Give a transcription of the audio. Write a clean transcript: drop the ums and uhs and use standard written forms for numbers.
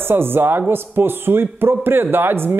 Essas águas possuem propriedades